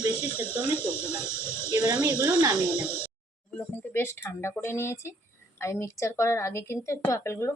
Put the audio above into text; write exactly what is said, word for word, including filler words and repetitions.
বেশি সেদ্ধ আমি করবো না। এবার আমি এগুলো নামিয়ে নেব। এগুলো কিন্তু বেশ ঠান্ডা করে নিয়েছি। আর মিক্সচার করার আগে কিন্তু একটু আপেলগুলো।